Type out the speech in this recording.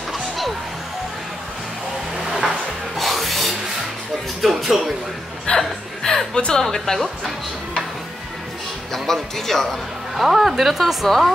아, 진짜 못 쳐다보겠네. 못 쳐다보겠다고? 양반은 뛰지 않아. 아, 느려 터졌어.